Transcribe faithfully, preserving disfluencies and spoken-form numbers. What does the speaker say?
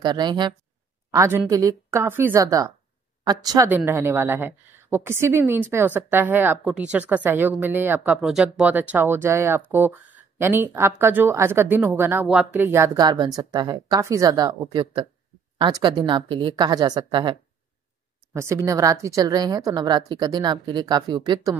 कर रहे हैं, आज उनके लिए काफी ज्यादा अच्छा दिन रहने वाला है। वो किसी भी मीन्स में हो सकता है, आपको टीचर्स का सहयोग मिले, आपका प्रोजेक्ट बहुत अच्छा हो जाए, आपको यानी आपका जो आज का दिन होगा ना वो आपके लिए यादगार बन सकता है। काफी ज्यादा उपयुक्त आज का दिन आपके लिए कहा जा सकता है। वैसे भी नवरात्रि चल रहे हैं तो नवरात्रि का दिन आपके लिए काफी उपयुक्त।